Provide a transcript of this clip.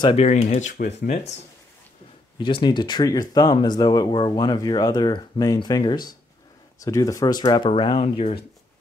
Siberian hitch with mitts. You just need to treat your thumb as though it were one of your other main fingers. So do the first wrap around your